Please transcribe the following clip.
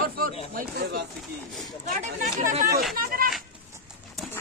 4 4।